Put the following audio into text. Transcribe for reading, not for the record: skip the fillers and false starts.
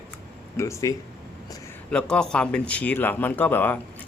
ดูสิ แล้วก็ความเป็นชีสเหรอ มันก็แบบว่า